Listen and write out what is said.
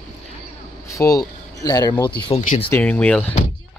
Full leather multifunction steering wheel.